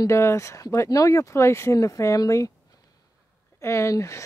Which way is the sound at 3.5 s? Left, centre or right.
Left.